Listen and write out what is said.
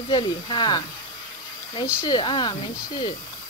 这里哈，没事啊，没事。